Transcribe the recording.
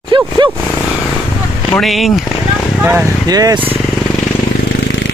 Morning. Yeah, yes.